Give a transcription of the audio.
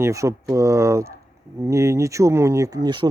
Щоб нічому нічого.